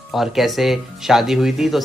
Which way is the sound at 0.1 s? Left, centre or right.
Centre.